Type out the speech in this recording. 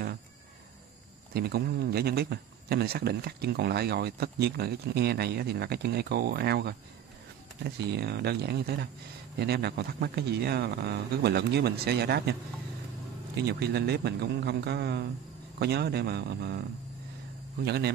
Thì mình cũng dễ nhận biết mà. Cho mình xác định các chân còn lại rồi, tất nhiên là cái chân E này thì là cái chân echo out rồi. Thế thì đơn giản như thế thôi. Thì anh em nào còn thắc mắc cái gì là cứ bình luận dưới mình sẽ giải đáp nha. Chứ nhiều khi lên clip mình cũng không có nhớ để mà hướng dẫn anh em.